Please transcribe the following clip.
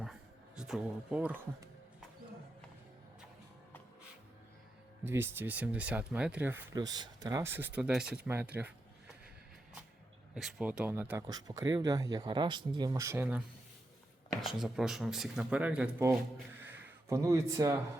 З другого поверху. 280 метрів, плюс тераси 110 метрів. Експлуатована також покрівля, є гараж на дві машини. Так що запрошуємо всіх на перегляд. Планується.